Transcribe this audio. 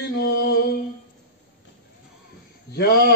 Για